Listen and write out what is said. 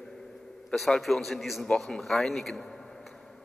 Weshalb wir uns in diesen Wochen reinigen.